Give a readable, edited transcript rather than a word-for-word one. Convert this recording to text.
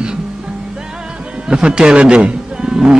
Dafa teel a dee. Mu.